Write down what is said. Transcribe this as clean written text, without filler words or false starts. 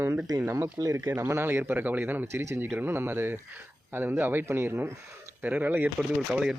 வந்துட்டு நமக்குள்ளே இருக்க நம்மளால் ஏற்படுற கவலையை தான் நம்ம சரி செஞ்சுக்கிறணும். நம்ம அதை வந்து அவாய்ட் பண்ணிடணும். பிறரால் ஏற்படுறது ஒரு கவலை.